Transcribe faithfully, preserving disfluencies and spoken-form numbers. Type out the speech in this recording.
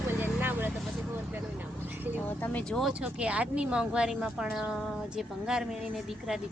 મળે, ના મળે તો પછી સો રૂપિયાનું ના મળે. તો તમે જુઓ છો કે આજની મોંઘવારીમાં પણ અ, જે ભંગાર મેળીને દીકરા.